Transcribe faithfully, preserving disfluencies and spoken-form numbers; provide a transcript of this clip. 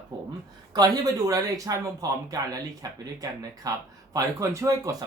ผมก่อนที่ไปดูและ reaction พร้อมๆกันและ recap ไปด้วยกันนะครับฝากทุกคนช่วยกด